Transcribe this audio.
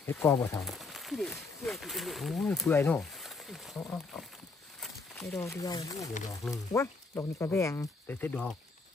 เห็ดกอบ่เฒ่า โอ้ย เปื่อยเนาะ เอา เอา เอา ได้ดอกเดียว โอ้ ได้ดอกหนึ่ง ว้า ดอกนี้ก็แบ่ง ได้แต่ดอก